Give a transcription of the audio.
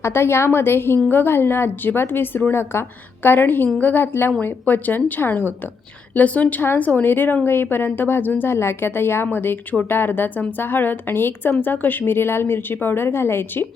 आता यामध्ये हिंग घालणं अजिबात विसरू नका, कारण हिंग घातल्यामुळे पचन छान होतं. लसूण छान सोनेरी रंग येईपर्यंत भाजून झाला की आता यामध्ये एक छोटा अर्धा चमचा हळद आणि 1 चमचा कश्मीरी लाल मिरची पावडर घालायची.